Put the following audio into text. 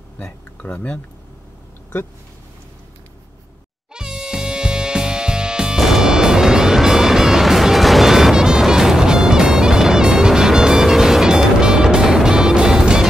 네, 그러면 끝!